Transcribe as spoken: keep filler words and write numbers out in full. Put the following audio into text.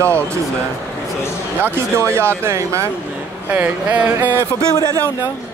Dog too, man. Y'all keep doing y'all thing, man. Hey, and, and for people that don't know,